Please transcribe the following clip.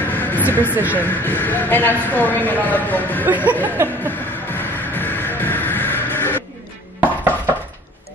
Superstition. And I'm scoring a lot of goals.